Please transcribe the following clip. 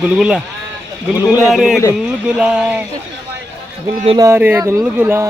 ಗುಲ್ಗುಲ ಗುಲ್ಗುಲ ರೇ ಗುಲ್ಗುಲ ಗುಲ್ಗುಲ ರೇ ಗುಲ್ಗುಲ.